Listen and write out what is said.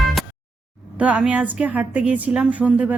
তো আমি আজকে হাঁটতে গিয়েছিলাম সন্ধেবেলা।